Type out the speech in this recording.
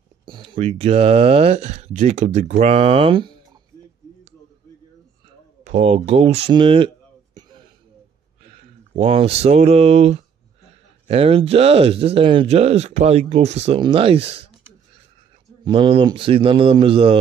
We got Jacob deGrom, Paul Goldschmidt, Juan Soto, Aaron Judge. This Aaron Judge could probably go for something nice. None of them, see, none of them is